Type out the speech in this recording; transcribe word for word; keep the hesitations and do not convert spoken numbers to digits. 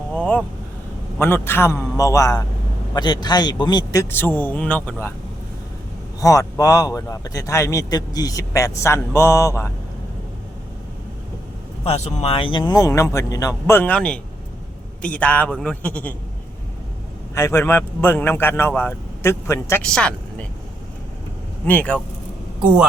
มนุษย์ถ้ำบ่ว่าประเทศไทยบ่มีตึกสูงเนาะเพิ่นว่า ฮอดบ่เพิ่นว่าประเทศไทยมีตึก ยี่สิบแปด ชั้นบ่ว่า ว่าสมหมายยังงงนำเพิ่นอยู่เนาะเบิ่งเอานี่ ตีตาเบิ่งดูนี่ ให้เพิ่นมาเบิ่งนำกันเนาะว่า ตึกเพิ่นจักชั้นนี่ นี่ก็ กลัว